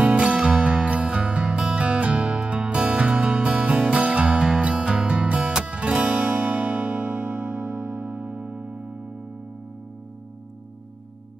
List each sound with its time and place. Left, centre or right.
0.0 s music: right